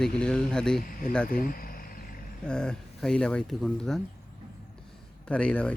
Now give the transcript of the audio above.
சைக்கிள்கள் அது எல்லாத்தையும் கையில் வைத்து கொண்டு தான் தரையில்.